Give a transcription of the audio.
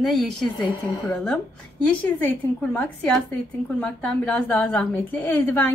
Yeşil zeytin kuralım. Yeşil zeytin kurmak siyah zeytin kurmaktan biraz daha zahmetli. Eldiven.